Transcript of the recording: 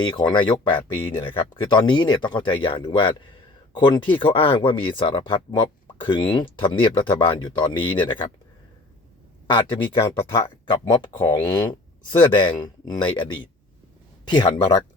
ของนายก 8 ปีเนี่ยนะครับคือตอนนี้เนี่ยต้องเข้าใจอย่างหนึ่งว่า คนที่เขาอ้างว่ามีสารพัดม็อบขึงทำเนียบรัฐบาลอยู่ตอนนี้เนี่ยนะครับ อาจจะมีการปะทะกับม็อบของเสื้อแดงในอดีต ที่หันมารัก